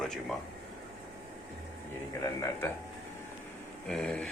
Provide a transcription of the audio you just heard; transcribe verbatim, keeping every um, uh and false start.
Sonracığıma yeni gelenlerde. Ee,